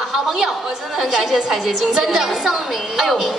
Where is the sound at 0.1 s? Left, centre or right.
Centre.